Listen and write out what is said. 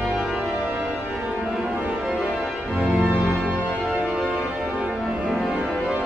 (no speech)